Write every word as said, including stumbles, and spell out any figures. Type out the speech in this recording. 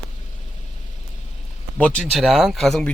멋진 차량 가성비.